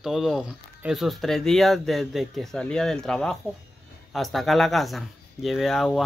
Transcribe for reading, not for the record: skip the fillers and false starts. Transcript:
Todos esos 3 días desde que salía del trabajo hasta acá a la casa, llevé agua.